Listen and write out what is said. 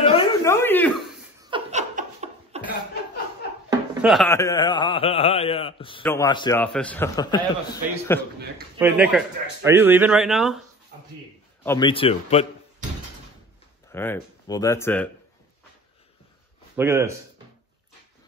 I don't even know you. Yeah. Don't watch The Office. I have a Facebook, Nick. Wait, Nick, are you leaving right now? I'm peeing. Oh, me too. But, all right. Well, that's it. Look at this.